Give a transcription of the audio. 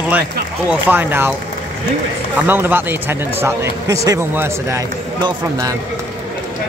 Lovely, but we'll find out. I moaned about the attendance Saturday. It's even worse today. Not from them.